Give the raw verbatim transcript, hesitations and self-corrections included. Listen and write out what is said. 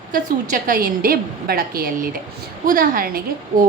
ಸೂಚಕ ಎಂದೇ ಬಳಕೆಯಲ್ಲಿದೆ. ಉದಾಹರಣೆಗೆ.